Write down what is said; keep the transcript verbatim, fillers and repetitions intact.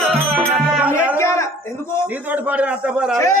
ఎందుకు? నీతోటి పాడిన అత్త పారా.